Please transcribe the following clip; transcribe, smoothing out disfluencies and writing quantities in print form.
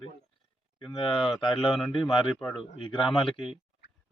కింద తాడిలో నుండి మర్రిపాడు ఈ గ్రామాలకి.